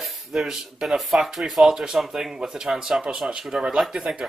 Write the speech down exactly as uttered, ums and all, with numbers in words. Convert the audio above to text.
If there's been a factory fault or something with the Transampro sonic screwdriver, I'd like to think there